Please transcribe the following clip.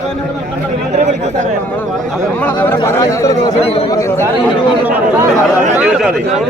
അത് ചോദിച്ചാൽ മതി.